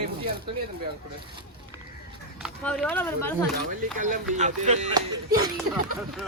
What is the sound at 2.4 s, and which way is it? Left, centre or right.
Speech, centre.